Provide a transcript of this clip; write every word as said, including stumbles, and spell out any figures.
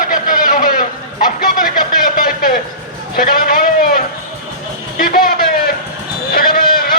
ক্যাপ্টেনের রুবেল আজকেও তিনি ক্যাপ্টেনের দায়িত্বে। সেখানে নয়ন কি করবেন? সেখানে।